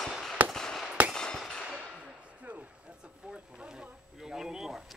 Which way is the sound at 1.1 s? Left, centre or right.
Centre.